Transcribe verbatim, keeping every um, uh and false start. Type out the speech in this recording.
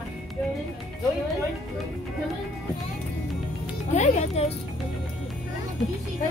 Can I get this?